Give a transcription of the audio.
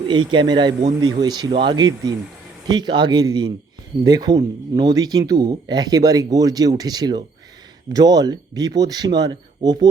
এই ক্যামেরায় বন্দি হয়েছিল আগের দিন, ঠিক আগের দিন। দেখুন, নদী কিন্তু একেবারে গর্জে উঠেছিল, জল বিপদসীমার ওপর।